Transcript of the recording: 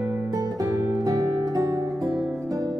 (no speech)